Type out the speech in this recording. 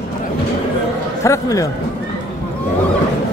40 million.